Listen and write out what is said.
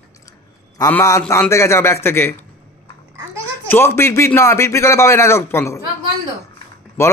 আম্মা আনতে গেছে আমার ব্যাগ থেকে। চোখ পিট পিট নয়, পিট পিট করে পাবে না, চোখ বন্ধ করো। চোখ বন্ধ।